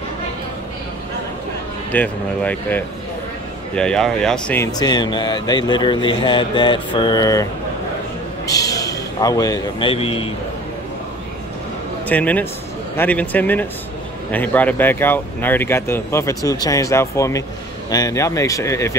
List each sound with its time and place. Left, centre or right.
1.9 s speech: centre
4.7 s speech: centre
8.5 s a man's voice: centre
12.1 s speech: centre